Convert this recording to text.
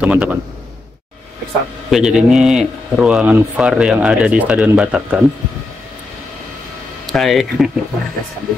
Teman-teman. Oke, jadi ini ruangan VAR yang ada di Stadion Batakan. Hai.